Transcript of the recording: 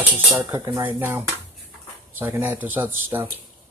I should start cooking right now so I can add this other stuff.